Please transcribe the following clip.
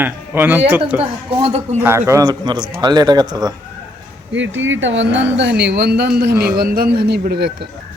ಒಂದೊಂದು ತುತ್ತು. ಹಾಕೊಂತ ಕುಂದ್ರ. ಹಾಕೋದು ಕುಂದ್ರದು ಭಾಳ ಲೇಟ್ ಆಗತ್ತದ. ಈಟ್ ಈಟ ಒಂದೊಂದು ಹನಿ, ಒಂದೊಂದು ಹನಿ, ಒಂದೊಂದು ಹನಿ ಬಿಡ್ಬೇಕು.